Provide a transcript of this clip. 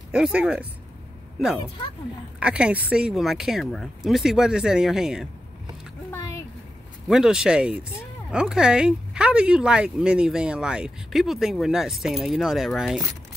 Them cigarettes? No. What are you talking about? I can't see with my camera. Let me see. What is that in your hand? My window shades. Yeah. Okay. How do you like minivan life? People think we're nuts, Tina. You know that, right?